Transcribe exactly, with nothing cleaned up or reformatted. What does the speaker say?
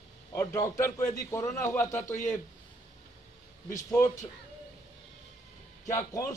और डॉक्टर को यदि कोरोना हुआ था तो ये विस्फोट क्या कौन?